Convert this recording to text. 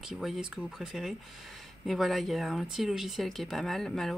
Qui voyez ce que vous préférez. Mais voilà, il y a un petit logiciel qui est pas mal.